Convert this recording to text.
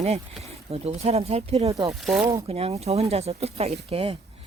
뭐 누구 사람 살 필요도 없고 그냥 저 혼자서 뚝딱 이렇게.